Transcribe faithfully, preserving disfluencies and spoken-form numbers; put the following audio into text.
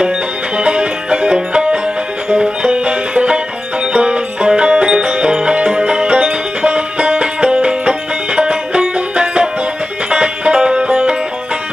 (no speech)